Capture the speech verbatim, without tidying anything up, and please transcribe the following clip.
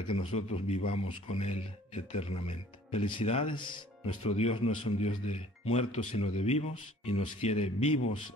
Que nosotros vivamos con Él eternamente. Felicidades. Nuestro Dios no es un Dios de muertos, sino de vivos, y nos quiere vivos.